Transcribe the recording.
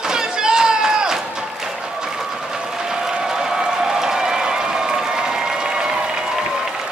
最强。